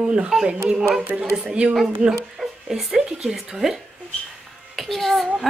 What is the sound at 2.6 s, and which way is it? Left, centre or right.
A woman's voice, centre.